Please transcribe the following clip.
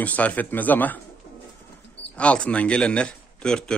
Sarf etmez ama altından gelenler dört.